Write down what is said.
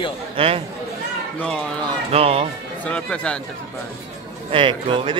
Eh? No, no. No? Sono al presente, si pensa. Ecco, vedete.